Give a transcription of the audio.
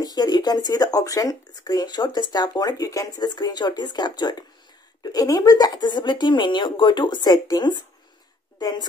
Here you can see the option screenshot. Just tap on it. You can see the screenshot is captured. To enable the accessibility menu, go to settings, then